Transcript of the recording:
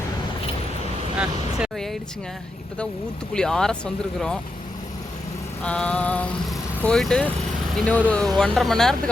சரி ஆயிடுச்சுங்க. இப்போ தான் ஊத்துக்குழி RS வந்திருக்கிறோம். போயிட்டு இன்னொரு 1.5 மணி நேரத்துக்கு.